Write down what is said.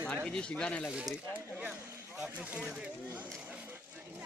बारकीची शिंगा नाही लागत रे.